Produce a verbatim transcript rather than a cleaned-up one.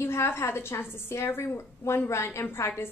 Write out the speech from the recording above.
You have had the chance to see everyone run and practice.